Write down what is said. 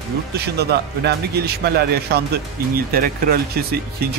Yurt dışında da önemli gelişmeler yaşandı. İngiltere Kraliçesi 2.